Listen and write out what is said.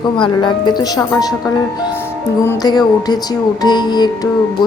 ভালো লাগবে। তো সকাল সকাল ঘুম থেকে উঠেছি, উঠেই একটু।